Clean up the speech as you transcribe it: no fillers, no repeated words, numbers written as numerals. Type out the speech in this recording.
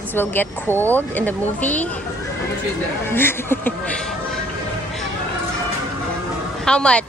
Will get cold in the movie. How much?